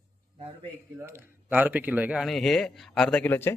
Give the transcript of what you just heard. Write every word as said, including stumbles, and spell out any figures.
दहा रुपये एक किलो. दहा रुपये किलो आहे का? आणि हे अर्धा किलोचे?